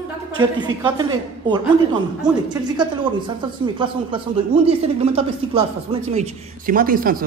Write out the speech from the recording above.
Certificatele ori. Unde, doamnă? Unde? Certificatele ORNIS, arătați-mi clasa 1, clasa 2. Unde este reglementat pe sticla asta? Spuneți-mi aici. Stimată instanță.